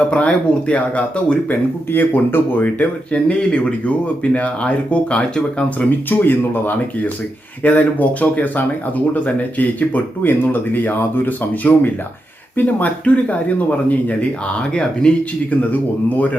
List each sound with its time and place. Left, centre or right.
0.1 s speech: left
1.5 s speech: left
3.1 s speech: centre
6.1 s speech: left; by 15.1 s centre
15.7 s speech: left